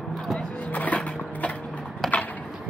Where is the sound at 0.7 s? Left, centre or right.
Left.